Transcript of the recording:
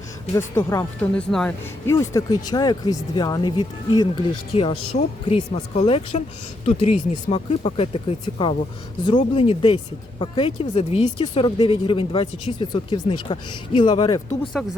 За 100 грам, хто не знає. І ось такий чайок різдвяний від English Tea Shop Christmas Collection. Тут різні смаки, пакетики цікаво зроблені. 10 пакетів за 249 гривень, 26% знижка. І лаваре в тубусах.